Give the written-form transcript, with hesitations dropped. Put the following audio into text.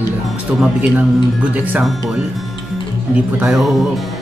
Gusto mabigyan ng good example. Hindi po tayo